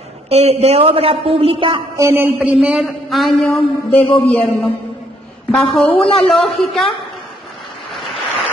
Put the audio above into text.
De obra pública en el primer año de gobierno. Bajo una lógica.